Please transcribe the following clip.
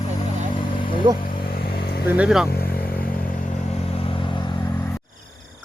ลองดู เป็นไงพี่น้อง